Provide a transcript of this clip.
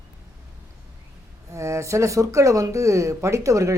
சில சொற்களை வந்து படித்தவர்கள்.